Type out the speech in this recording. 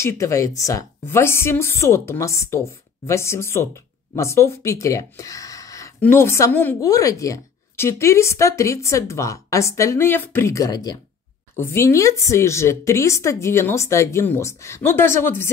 Насчитывается 800 мостов. 800 мостов в Питере. Но в самом городе 432, остальные в пригороде. В Венеции же 391 мост. Но даже вот взять